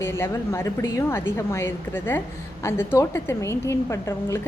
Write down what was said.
Level மறுபடியும் அதிகமாக இருக்கிறத அந்த தோட்டத்தை மெயின்டைன் பண்ணுறவங்களுக்கு.